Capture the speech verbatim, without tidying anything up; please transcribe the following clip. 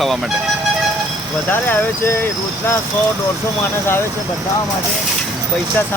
ખાવા માટે? વધારે આવે છે, રોજના સો દોઢસો માણસ આવે છે બંધાવવા માટે પૈસા.